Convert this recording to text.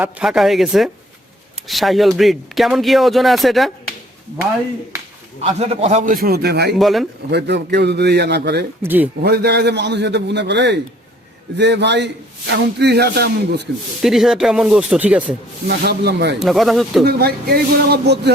হাত ফাঁকা হয়ে গেছে। শাহিওয়াল ব্রিড, কেমন কি ওজন আছে এটা? ভাই আসলে একটা কথা বলে শুরুতে ভাই, বলেন। হয়তো কেউ যদি ইয়া না করে, জি। হয়তো দেখা যায় মানুষ হয়তো মনে করে যে ভাই এখন 30,000 টাকা মন গোছ কিন্তু। 30,000 টাকা মন গোস্ত, ঠিক আছে। না খারাপ বললাম ভাই? না, কথা সত্য। কিন্তু ভাই এইগুলো আমার 32।